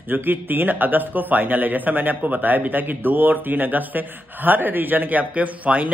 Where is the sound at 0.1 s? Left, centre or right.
Right.